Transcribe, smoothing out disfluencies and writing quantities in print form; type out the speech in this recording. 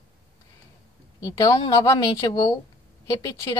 Então, novamente, eu vou repetir.